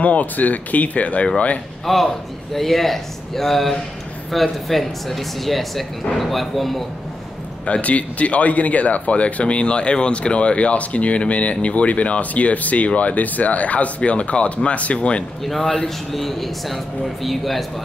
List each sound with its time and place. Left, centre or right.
0.0 s speech: left
1.9 s a man's voice: centre
7.6 s speech: left
15.4 s a man's voice: centre